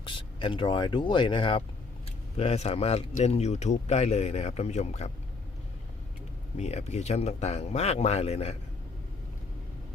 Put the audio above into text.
Android ด้วยนะครับ เพื่อให้สามารถเล่น YouTube ได้เลยนะครับท่านผู้ชมครับ มีแอปพลิเคชันต่างๆ มากมายเลยนะฮะ